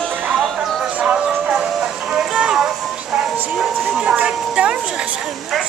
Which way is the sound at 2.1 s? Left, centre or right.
Centre.